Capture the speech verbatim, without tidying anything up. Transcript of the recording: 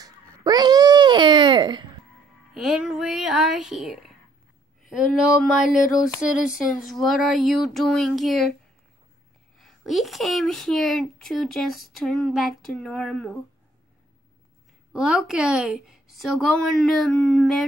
We're here. And we are here. Hello, my little citizens. What are you doing here? We came here to just turn back to normal. Okay, so go in the